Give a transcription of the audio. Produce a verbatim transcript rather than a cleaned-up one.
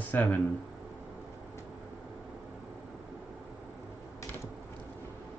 Seven.